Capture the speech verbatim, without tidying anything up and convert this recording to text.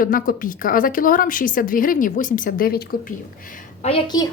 одна копійка, а за кілограм шістдесят дві гривні вісімдесят дев'ять копійок. А які